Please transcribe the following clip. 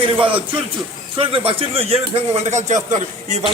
వాళ్ళు చూడండి, మసీదులో ఏ విధంగా వంటకాలు చేస్తున్నారు. ఈ.